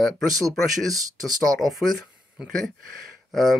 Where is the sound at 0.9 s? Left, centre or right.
Right.